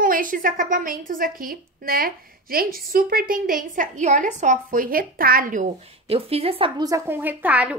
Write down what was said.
Com estes acabamentos aqui, né? Gente, super tendência. E olha só, foi retalho. Eu fiz essa blusa com retalho.